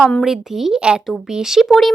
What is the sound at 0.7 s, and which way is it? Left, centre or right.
Speech, right.